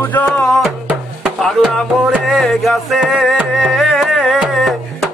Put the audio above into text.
সুজন পাগলা মরে গেছে।